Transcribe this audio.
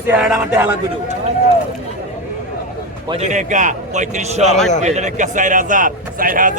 চেহারাটা আমার দেখা লাগবে। 35 টাকা, 3500, 35 টাকা, 4000, 4000।